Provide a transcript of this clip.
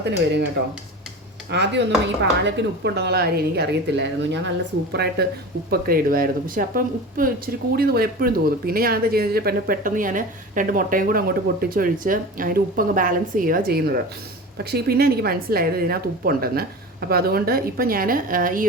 വരും കേട്ടോ. ആദ്യമൊന്നും ഈ പാലക്കിന് ഉപ്പുണ്ടെന്നുള്ള കാര്യം എനിക്കറിയത്തില്ലായിരുന്നു. ഞാൻ നല്ല സൂപ്പറായിട്ട് ഉപ്പൊക്കെ ഇടുമായിരുന്നു. പക്ഷേ അപ്പം ഉപ്പ് ഇച്ചിരി കൂടിയതുപോലെ എപ്പോഴും തോന്നും. പിന്നെ ഞാനെന്താ ചെയ്യുന്നത് വെച്ചാൽ പിന്നെ പെട്ടെന്ന് ഞാൻ രണ്ട് മുട്ടയും കൂടെ അങ്ങോട്ട് പൊട്ടിച്ചൊഴിച്ച് അതിന്റെ ഉപ്പങ്ങ് ബാലൻസ് ചെയ്യുക ചെയ്യുന്നത്. പക്ഷേ പിന്നെ എനിക്ക് മനസ്സിലായത് ഇതിനകത്ത് ഉപ്പുണ്ടെന്ന്. അപ്പോൾ അതുകൊണ്ട് ഇപ്പം ഞാൻ ഈ